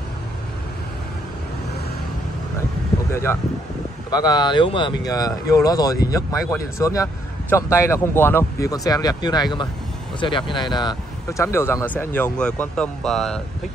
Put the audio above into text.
Đấy, ok chưa? Các bác nếu mà mình yêu nó rồi thì nhấc máy gọi điện sớm nhá. Chậm tay là không còn đâu, vì con xe nó đẹp như này cơ mà. Con xe đẹp như này là chắc chắn điều rằng là sẽ nhiều người quan tâm và thích.